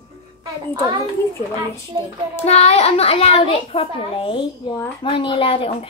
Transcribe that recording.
And You don't have YouTube, oh, yes you do. No, I'm not allowed it properly. Why? I'm only allowed it on